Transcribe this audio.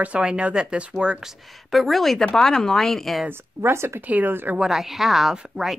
So I know that this works. But really, the bottom line is russet potatoes are what I have right